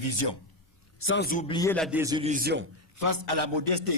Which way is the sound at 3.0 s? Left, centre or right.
Right.